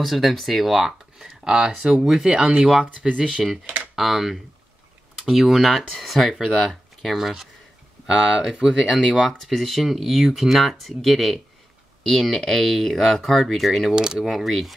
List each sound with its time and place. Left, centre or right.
0.0 s speech: centre
1.1 s speech: centre
3.0 s speech: centre
3.6 s computer keyboard: right
3.9 s speech: centre
9.4 s speech: centre
13.9 s speech: centre
14.3 s speech: centre